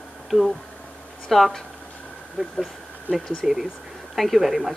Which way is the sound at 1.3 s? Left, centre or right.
Centre.